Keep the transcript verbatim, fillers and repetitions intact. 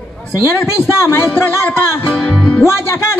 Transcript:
Señor arpista, maestro del arpa, Guayacán.